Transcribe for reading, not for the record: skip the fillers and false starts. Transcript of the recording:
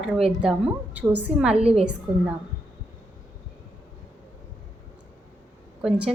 వేద్దాము, చూసి మళ్ళీ వేసుకుందాం. కొంచెం.